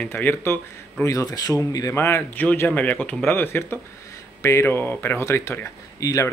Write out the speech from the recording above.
Abierto, ruidos de zoom y demás. Yo ya me había acostumbrado, es cierto, pero es otra historia. Y la verdad